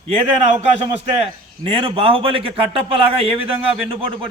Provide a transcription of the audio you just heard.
ఏదైనా అవకాశం వస్తే నేను బాహుబలికి కట్టప్పలాగా ఏ విధంగా వెన్నుపోటు.